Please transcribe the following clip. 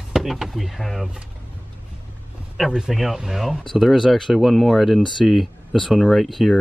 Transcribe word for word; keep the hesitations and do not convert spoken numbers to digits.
I think we have everything out now. So there is actually one more I didn't see. This one right here.